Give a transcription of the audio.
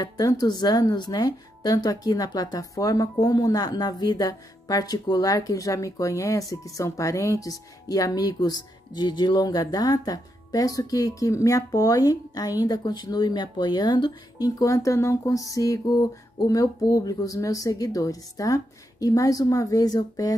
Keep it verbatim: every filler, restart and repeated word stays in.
Há tantos anos, né? Tanto aqui na plataforma como na, na vida particular, quem já me conhece, que são parentes e amigos de, de longa data, peço que, que me apoiem, ainda continuem me apoiando, enquanto eu não consigo o meu público, os meus seguidores, tá? E mais uma vez eu peço